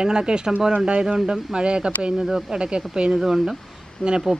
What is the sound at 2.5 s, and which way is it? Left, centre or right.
Speech, right.